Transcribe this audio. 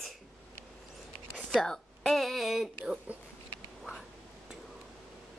So, and 1, 2.